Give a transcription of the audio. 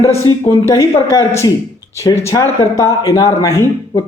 कोणत्याही प्रकारची छेडछाड करता येणार नाही व.